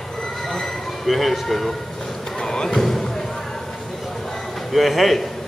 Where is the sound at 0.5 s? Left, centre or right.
Centre.